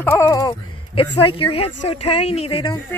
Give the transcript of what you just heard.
Oh, it's like your head's so tiny they don't fit.